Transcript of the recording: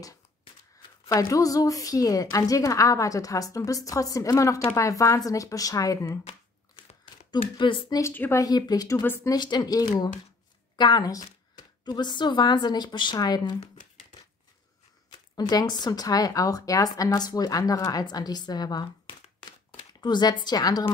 Weil du so viel an dir gearbeitet hast und bist trotzdem immer noch dabei wahnsinnig bescheiden. Du bist nicht überheblich, du bist nicht im Ego. Gar nicht. Du bist so wahnsinnig bescheiden. Und denkst zum Teil auch erst an das Wohl anderer als an dich selber. Du setzt hier andere